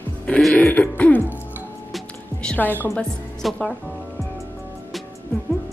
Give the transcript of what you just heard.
إيش رأيكم بس so far؟